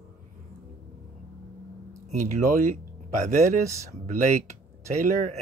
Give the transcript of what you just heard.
Eloy Paderes, Blake Taylor,